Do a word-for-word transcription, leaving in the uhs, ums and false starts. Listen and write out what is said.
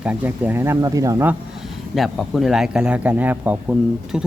การแจ้งเตือนให้นำเนาะพี่น้องเนาะ แบบขอบคุณหลายๆกันแล้วกันนะครับขอบคุณทุก